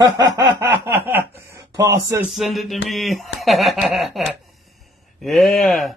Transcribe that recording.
Paul says send it to me. Yeah.